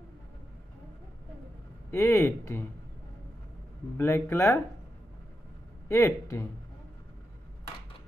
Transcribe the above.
8, black colour 8.